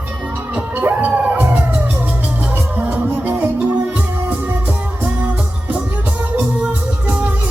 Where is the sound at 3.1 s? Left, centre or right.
Right.